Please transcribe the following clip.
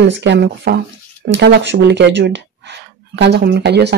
Nisikia amekufa. Nikaanza kushughulikia Jude. Nikaanza kumnikajua.